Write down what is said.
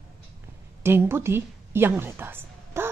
འགྲེང་བུ་དེ་དབྱངས་རེད་ད།